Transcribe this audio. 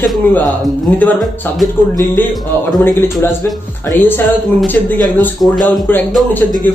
তুমি নিতে পারবে, সাবজেক্ট কোড লিখলেই অটোমেটিক্যালি চলে আসবে। আর এছাড়াও তুমি নিচের দিকে একদম স্ক্রোল ডাউন করে একদম নিচের দিকে।